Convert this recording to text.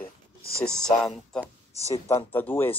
60, 72.